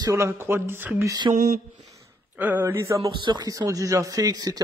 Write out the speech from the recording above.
Sur la courroie de distribution, les amorceurs qui sont déjà faits, etc.